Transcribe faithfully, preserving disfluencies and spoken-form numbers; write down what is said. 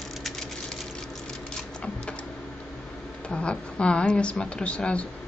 Оп. Так, а, я смотрю сразу.